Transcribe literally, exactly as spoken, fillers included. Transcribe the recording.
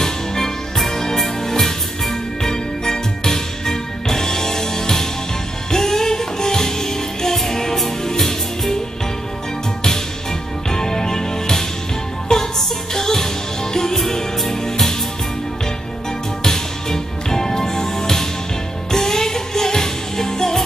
Baby, baby, baby, what's it gonna be? Baby, baby, baby.